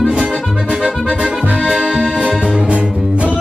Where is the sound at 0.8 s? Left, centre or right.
Centre.